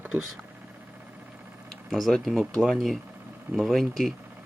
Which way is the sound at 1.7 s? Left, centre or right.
Centre.